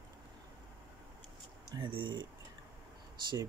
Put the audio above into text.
هذه.